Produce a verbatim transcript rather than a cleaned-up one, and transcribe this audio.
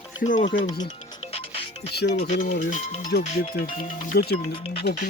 Şuna bakar mısın? İçeri bakalım arıyor. Yok cepte, göt cebinde. Bok.